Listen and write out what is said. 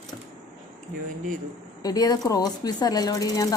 Joint ചെയ്തു. എടി, അത് ക്രോസ് പീസ് അല്ലല്ലോടി ഞാൻ.